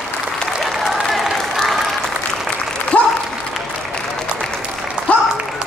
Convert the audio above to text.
はっ。はっ。